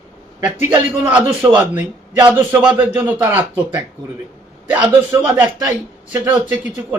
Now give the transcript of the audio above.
Practically কোনো আদর্শবাদ নেই যে আদর্শবাদের জন্য তার আত্মত্যাগ করবে। তাই আদর্শবাদ একটাই, সেটা হচ্ছে কিছু।